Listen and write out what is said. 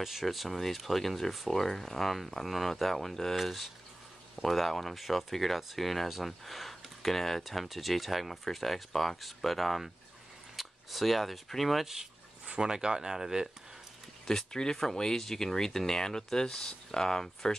Sure what some of these plugins are for. I don't know what that one does, or that one. I'm sure I'll figure it out soon as I'm gonna attempt to JTAG my first Xbox. But so yeah, there's pretty much, from what I gotten out of it, there's three different ways you can read the NAND with this. First